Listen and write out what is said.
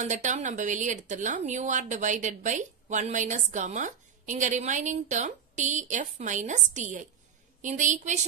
அந்த டேர்ம் நம்ம வெளியே எடுத்துடலாம். Mu r divided by 1 minus gamma. இங்க remaining term TF minus TI. இந்த ஈக்குவேஷன்.